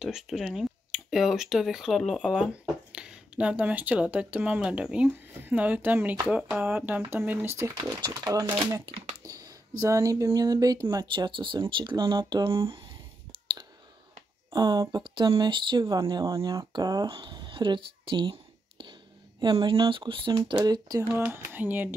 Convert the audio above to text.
To už studený. Jo, už to vychladlo, ale dám tam ještě led, ať to mám ledový. Naliju tam mlíko a dám tam jedny z těch koleček, ale nevím jaký. Zelený by měly být matcha, co jsem četla na tom. A pak tam ještě vanila nějaká, red tea. Já možná zkusím tady tyhle hnědý.